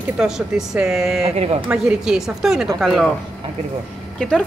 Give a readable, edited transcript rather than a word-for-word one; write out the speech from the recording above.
Και τόσο της μαγειρικής. Αυτό είναι το καλό. Ακριβώς. Και τώρα.